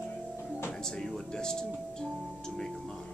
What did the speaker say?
And say you are destined to make a mark.